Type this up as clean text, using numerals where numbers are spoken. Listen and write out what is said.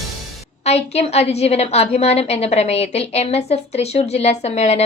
ഐക്യം, അതിജീവനം, അഭിമാനം എന്ന പ്രമേയത്തിൽ എംഎസ്എഫ് തൃശൂർ ജില്ലാ സമ്മേളനം.